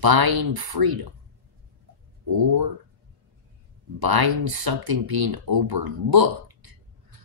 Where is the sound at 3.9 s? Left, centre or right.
Right.